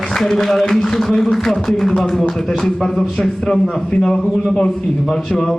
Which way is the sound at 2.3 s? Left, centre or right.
Centre.